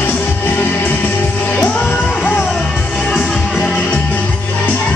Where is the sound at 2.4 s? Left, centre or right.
Centre.